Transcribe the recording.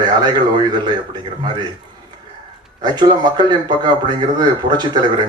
அலைகள் ஓய்வதில்லை அப்படிங்கிற மாதிரி. ஆக்சுவலாக மக்கள் என் பக்கம் அப்படிங்கிறது புரட்சி தலைவர்.